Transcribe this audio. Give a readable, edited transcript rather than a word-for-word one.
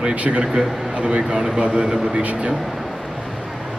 പ്രേക്ഷകർക്ക് അത് പോയി കാണുമ്പോൾ അത് തന്നെ പ്രതീക്ഷിക്കാം.